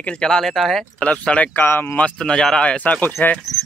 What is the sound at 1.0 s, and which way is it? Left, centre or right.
Speech, centre.